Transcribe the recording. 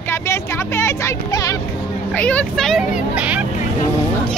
Guys, I'm back! Are you excited to be back?